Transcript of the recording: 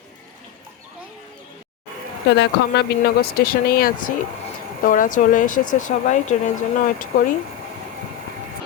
তো দেখো আমরা বীরনগর স্টেশনেই আছি। তো ওরা চলে এসেছে সবাই, ট্রেনের জন্য ওয়েট করি।